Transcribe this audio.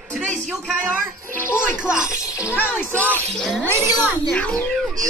Today's yokai are Boyclops, Palisaw, and Lady Longneck.